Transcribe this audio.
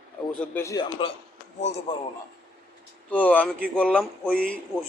ওষুধ বেশি আমরা বলতে পারবো না। তো আমি কি করলাম, ওই।